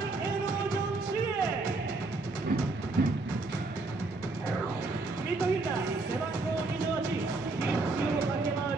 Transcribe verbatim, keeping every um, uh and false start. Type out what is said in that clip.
江野ジョンチエ。ミッドフィルダー背番号にじゅうはち、ピッチを駆け回る。